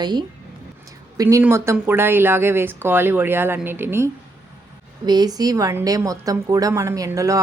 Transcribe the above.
పిండిని మొత్తం కూడా ఇలాగే వేసుకోవాలి. వడియాలన్నిటినీ వేసి వన్ డే మొత్తం కూడా మనం ఎండలో.